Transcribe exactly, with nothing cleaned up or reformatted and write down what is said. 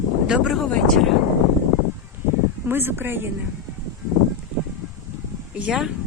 Доброго вечора. Ми з України. Я.